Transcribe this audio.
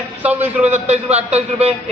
26 रुपये, 27 रुपये, 28 रुपये.